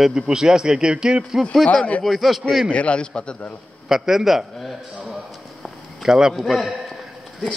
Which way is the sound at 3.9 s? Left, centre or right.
Centre.